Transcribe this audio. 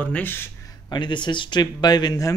Corniche आणि this is Trip by Wyndham.